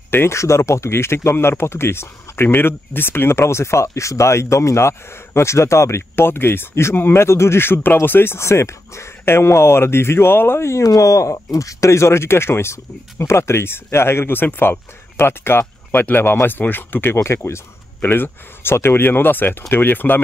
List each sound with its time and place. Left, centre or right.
0.1 s speech: left
0.4 s speech: left
8.4 s speech: left
10.7 s speech: left
15.9 s speech: left
18.0 s speech: left